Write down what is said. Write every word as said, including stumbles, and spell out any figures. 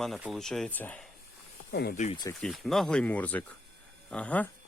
У мене виходить, ну, дивіться, який наглий мурзик. Ага.